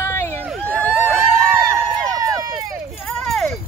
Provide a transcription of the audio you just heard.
Yay!